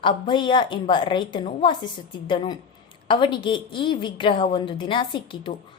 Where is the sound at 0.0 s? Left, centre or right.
Centre.